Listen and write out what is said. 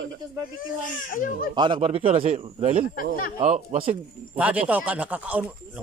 Dito sa barbecuehan. Ah, nag-barbecue na si Dailin? Oh, basig. Pa dito ka nakakaon.